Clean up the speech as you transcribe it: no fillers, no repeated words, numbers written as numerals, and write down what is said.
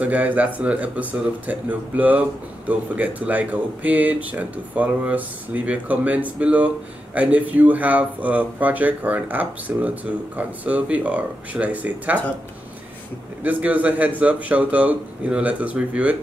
So guys, that's another episode of Techno Blurb. Don't forget to like our page and to follow us. Leave your comments below. And if you have a project or an app similar to Conservy, or should I say Tap, just give us a heads up, shout out, you know, let us review it.